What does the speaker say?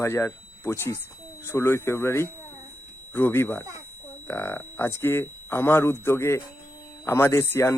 2025 16ই ফেব্রুয়ারি রবিবার। তা আজকে আমার উদ্যোগে আমাদের সিয়ান।